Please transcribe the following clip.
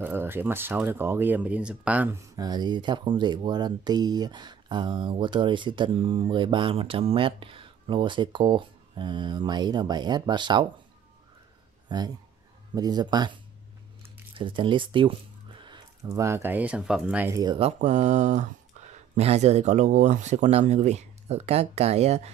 Ở phía mặt sau thì có ghi là Made in Japan, thép không rỉ, warranty, water resistant 13 100m, logo Seiko, máy là 7S36. Đấy, Made in Japan, stainless steel. Và cái sản phẩm này thì ở góc 12 giờ thì có logo Seiko 5 nha quý vị. Ở các cái.